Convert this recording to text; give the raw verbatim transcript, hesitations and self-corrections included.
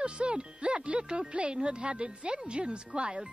You said that little plane had had its engines quiet.